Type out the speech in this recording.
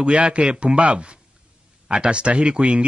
Ndugu yake pumbavu atastahili kuingia.